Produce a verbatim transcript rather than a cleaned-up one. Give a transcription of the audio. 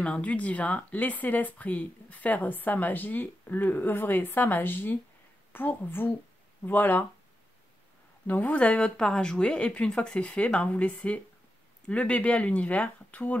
Mains du divin, laissez l'esprit faire sa magie, le œuvrer sa magie pour vous. Voilà. Donc vous, vous avez votre part à jouer, et puis une fois que c'est fait, ben vous laissez le bébé à l'univers, tout.